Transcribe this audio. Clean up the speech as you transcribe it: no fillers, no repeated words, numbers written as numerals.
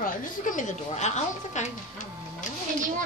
Just give me the door. I don't think I even have one anymore. Hey, do you want?